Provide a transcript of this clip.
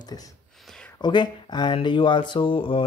This. Okay, and you also